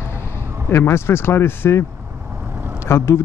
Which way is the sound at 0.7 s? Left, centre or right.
Left.